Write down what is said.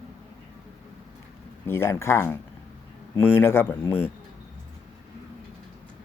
มีด้านข้าง มือนะครับมือ